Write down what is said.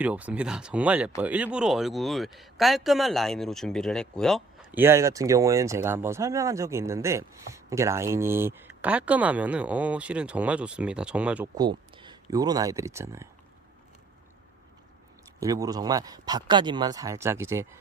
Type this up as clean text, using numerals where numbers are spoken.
필요 없습니다. 정말 예뻐요. 일부러 얼굴 깔끔한 라인으로 준비를 했고요. 이 아이 같은 경우에는 제가 한번 설명한 적이 있는데 이게 라인이 깔끔하면은 실은 정말 좋습니다. 정말 좋고 요런 아이들 있잖아요. 일부러 정말 바깥입만 살짝 이제.